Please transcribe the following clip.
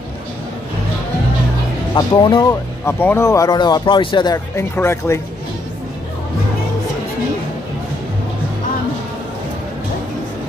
Apono, I don't know. I probably said that incorrectly.